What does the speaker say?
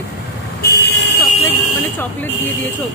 Chocolate, মানে chocolate দিয়ে দিয়েছে।